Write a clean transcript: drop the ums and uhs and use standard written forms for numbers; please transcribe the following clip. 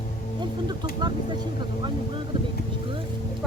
O fındık toplar, biz de şey kazar. Anne buraya kadar beklemiş kız.